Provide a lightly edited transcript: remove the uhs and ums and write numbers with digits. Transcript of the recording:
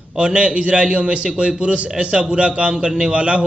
और न इस्राएलियों में से कोई पुरुष ऐसा बुरा काम करने वाला हो।